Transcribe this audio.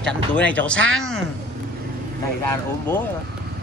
Chăn túi này cháu sang. Này ra ốm bố rồi.